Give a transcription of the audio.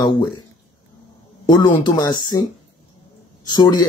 wẹ̀, ó lóhun tó máa sín sórí.